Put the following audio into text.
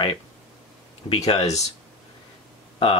Right? Because